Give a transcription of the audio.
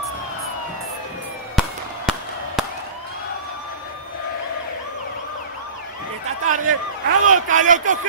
Esta tarde a Boca lo coge.